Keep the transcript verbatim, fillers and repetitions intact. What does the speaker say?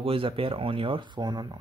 Is appear on your phone or not.